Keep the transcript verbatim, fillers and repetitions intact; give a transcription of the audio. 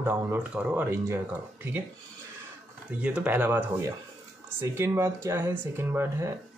Download करो और enjoy करो, ठीक है। तो ये तो पहला बात हो गया। सेकेंड बात क्या है? सेकेंड बात है।